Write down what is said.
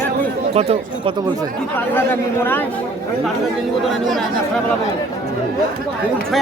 কত কত বলছেন? 5,000 নিবো না, 5,000 নিবো তো না, নিবো না, না খারাপ লাগবো।